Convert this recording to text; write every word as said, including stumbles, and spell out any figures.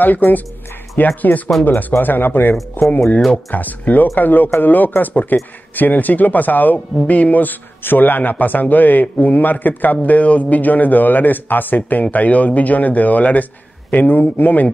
Altcoins. Y aquí es cuando las cosas se van a poner como locas, locas, locas, locas, porque si en el ciclo pasado vimos Solana pasando de un market cap de dos billones de dólares a setenta y dos billones de dólares en un momento.